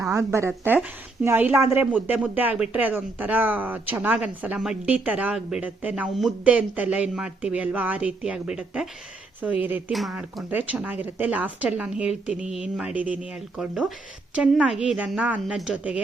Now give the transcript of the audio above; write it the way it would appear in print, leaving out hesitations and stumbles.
ಬರುತ್ತೆ. ಇಲ್ಲಾಂದರೆ ಮುದ್ದೆ ಮುದ್ದೆ ಆಗಿಬಿಟ್ರೆ ಅದೊಂಥರ ಚೆನ್ನಾಗಿ ಅನ್ಸಲ್ಲ, ಮಡ್ಡಿ ಥರ ಆಗಿಬಿಡುತ್ತೆ. ನಾವು ಮುದ್ದೆ ಅಂತೆಲ್ಲ ಏನು ಮಾಡ್ತೀವಿ ಅಲ್ವಾ, ಆ ರೀತಿ ಆಗಿಬಿಡುತ್ತೆ. ಸೊ ಈ ರೀತಿ ಮಾಡಿಕೊಂಡ್ರೆ ಚೆನ್ನಾಗಿರುತ್ತೆ. ಲಾಸ್ಟಲ್ಲಿ ನಾನು ಹೇಳ್ತೀನಿ ಏನು ಮಾಡಿದ್ದೀನಿ ಹೇಳ್ಕೊಂಡು. ಚೆನ್ನಾಗಿ ಇದನ್ನು ಅನ್ನದ ಜೊತೆಗೆ.